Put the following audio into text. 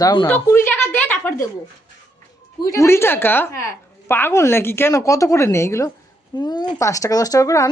দাও না। দুটো 20 টাকা দে, তারপর দেবো। 20 টাকা? হ্যাঁ। পাগল নাকি? কেন কত করে নেই এগুলো? 5 টাকা 10 টাকা করে।